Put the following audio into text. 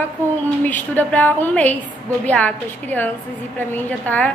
Com mistura pra um mês bobear com as crianças e pra mim já tá